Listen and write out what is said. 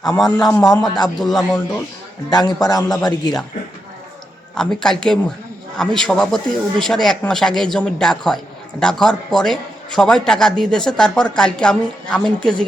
আমার নাম মোহাম্মদ আবদুল্লাহ মণ্ডল, ডাঙ্গিপাড়া আমলাবাড়ি গ্রাম। আমি কালকে সভাপতি অনুসারে এক মাস আগে জমির ডাক হয়। ডাক হওয়ার পরে সবাই টাকা দিয়ে দিয়েছে। তারপর কালকে আমি আমিনকে।